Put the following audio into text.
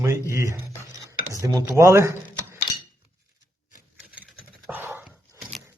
Ми і здемонтували.